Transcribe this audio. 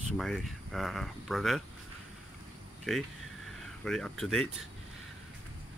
To my brother. Okay, very up to date.